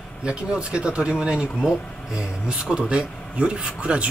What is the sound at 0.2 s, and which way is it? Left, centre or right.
Speech, centre.